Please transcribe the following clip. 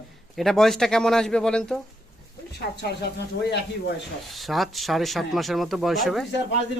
এটা বয়সটা কেমন আসবে বলেন তো? ওই 7-7.5 মাস, ওই একই বয়স সব। 7-7.5 মাসের মতো বয়স হবে। 2-4-5 দিন।